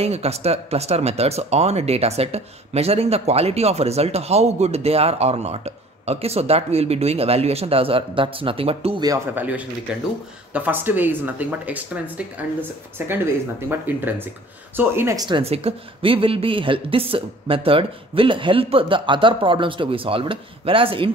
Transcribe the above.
Cluster methods on a data set, measuring the quality of a result, how good they are or not. Okay, so that we will be doing evaluation. That's nothing but two way of evaluation we can do. The first way is nothing but extrinsic, and the second way is nothing but intrinsic. So in extrinsic, we will be this method will help the other problems to be solved, whereas in